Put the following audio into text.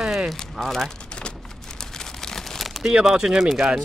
好，来，第二包圈圈饼干。